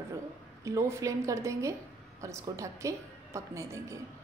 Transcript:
Low flame कर देंगे और इसको ढक के पकने देंगे।